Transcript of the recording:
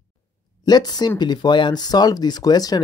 Let's simplify and solve this question.